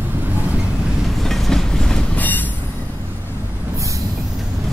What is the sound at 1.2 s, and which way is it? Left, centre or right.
Train, centre.